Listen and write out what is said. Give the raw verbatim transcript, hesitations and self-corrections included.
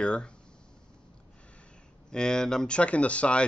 Here, and I'm checking the size.